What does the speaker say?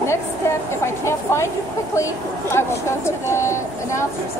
Next step, if I can't find you quickly, I will go to the announcers.